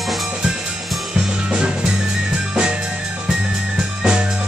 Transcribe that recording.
(no speech)